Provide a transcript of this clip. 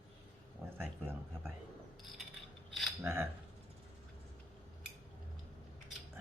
ผมจะใส่เฟืองเข้าไป นะฮะ